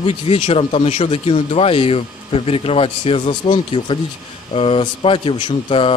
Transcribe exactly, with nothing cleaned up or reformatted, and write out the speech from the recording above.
Быть, вечером там еще докинуть два и перекрывать все заслонки, уходить э, спать и, в общем-то,